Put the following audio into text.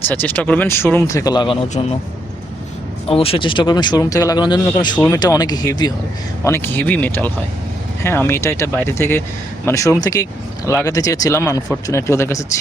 আচ্ছা, চেষ্টা করবেন শোরুম থেকে লাগানোর জন্য। অবশ্যই চেষ্টা করবেন শোরুম থেকে লাগানোর জন্য, কারণ শোরুমেটা অনেক হেভি হয়, অনেক হেভি মেটাল হয়। হ্যাঁ, আমি এটা এটা বাইরে থেকে মানে শোরুম থেকে লাগাতে চেয়েছিলাম, আনফর্চুনেটলি ওদের কাছে।